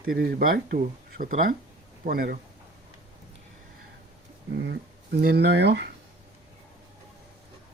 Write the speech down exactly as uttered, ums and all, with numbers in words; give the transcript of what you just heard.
তিরিশ by two, সুতরাং পনেরো। উম, নির্ণয়।